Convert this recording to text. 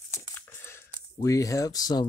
We have some